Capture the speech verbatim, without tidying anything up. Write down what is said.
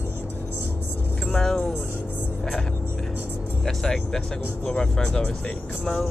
Come on. That's like, that's like what my friends always say. Come on.